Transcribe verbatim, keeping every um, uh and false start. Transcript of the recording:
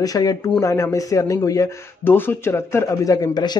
To nine हमें इससे earning हुई है, दो सौ चौहत्तर अभी तक इंप्रेशन।